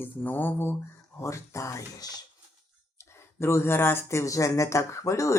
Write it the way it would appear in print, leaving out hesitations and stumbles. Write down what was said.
Знову гортаєш. Другий раз ти вже не так хвилюєшся.